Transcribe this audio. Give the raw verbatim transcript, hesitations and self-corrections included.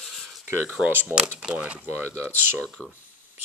Okay, cross multiply and divide that sucker.